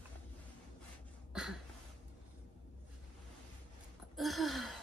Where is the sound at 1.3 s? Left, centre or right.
Centre.